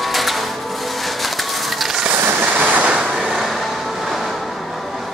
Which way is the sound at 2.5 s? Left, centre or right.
Right.